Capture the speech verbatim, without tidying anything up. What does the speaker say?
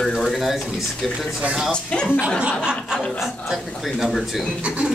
Very organized and he skipped it somehow. So it's technically number two.